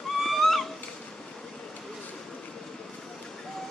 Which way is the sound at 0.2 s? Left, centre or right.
Centre.